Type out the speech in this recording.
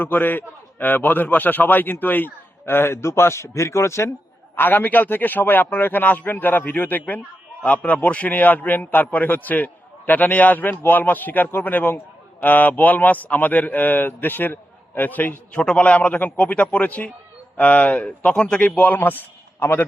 করে বদরপাশা সবাই কিন্তু এই দুপাশ ভিড় করেছেন। আগামীকাল থেকে সবাই আপনারা এখানে আসবেন, যারা ভিডিও দেখবেন আপনারা বড়শি নিয়ে আসবেন, তারপরে হচ্ছে টাটা নিয়ে আসবেন, বোয়াল মাছ শিকার করবেন। এবং বোয়াল মাছ আমাদের দেশের সেই ছোটবেলায় আমরা যখন কবিতা পড়েছি তখন থেকেই বোয়াল মাছ আমাদের।